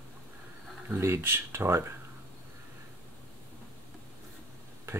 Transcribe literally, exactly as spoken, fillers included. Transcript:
ledge type.